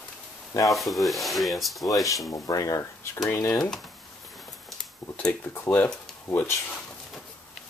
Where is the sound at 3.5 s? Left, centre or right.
Centre.